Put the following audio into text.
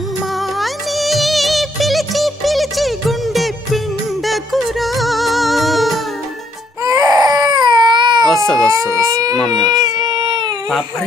మాని పిలిచి పిలిచి గుండె పిండకురా. వస్తుంది, వస్తుంది, వస్తుంది, మమ్మీ వస్తుంది. పాప.